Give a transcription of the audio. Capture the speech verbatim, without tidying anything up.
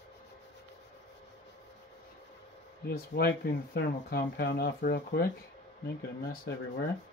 Just wiping the thermal compound off real quick, making a mess everywhere.